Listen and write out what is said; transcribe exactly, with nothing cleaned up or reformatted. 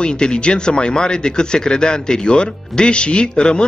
O inteligență mai mare decât se credea anterior, deși rămân